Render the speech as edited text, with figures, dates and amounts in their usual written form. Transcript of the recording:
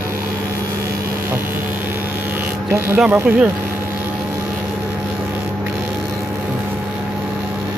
行，两边回信。